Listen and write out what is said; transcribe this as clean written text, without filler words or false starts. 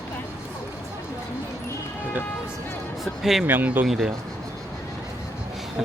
스페인 명동이래요.